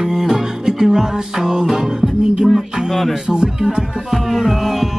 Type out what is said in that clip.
You can ride solo. Let me get my camera so we can take a photo.